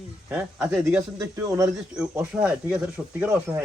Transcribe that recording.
হ্যাঁ, আচ্ছা এদিকে আসুন তো একটু। ওনার যে অসহায়, ঠিক আছে, সত্যিকার অসহায়।